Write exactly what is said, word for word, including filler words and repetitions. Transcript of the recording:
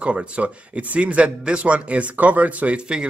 Covered. So it seems that this one is covered, so it figures.